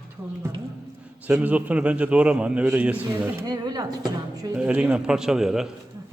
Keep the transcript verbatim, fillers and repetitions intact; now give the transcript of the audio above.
Tohumları. Semizotunu bence doğrama anne, öyle yesinler. He, öyle atacağım. Şöyle Elinle parçalayarak.